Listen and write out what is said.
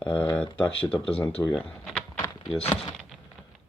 Tak się to prezentuje. Jest.